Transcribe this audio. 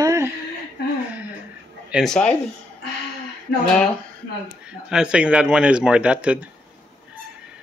Inside? No. No. No. I think that one is more adapted.